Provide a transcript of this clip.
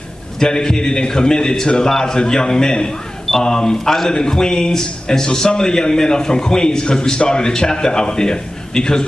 Dedicated and committed to the lives of young men. I live in Queens, and so some of the young men are from Queens because we started a chapter out there because